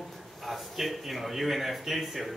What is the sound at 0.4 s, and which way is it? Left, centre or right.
A man's voice, centre.